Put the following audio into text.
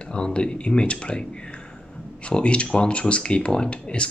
On the image plane. For each ground truth keypoint,